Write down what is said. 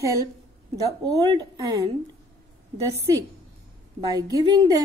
Help the old and the sick by giving them.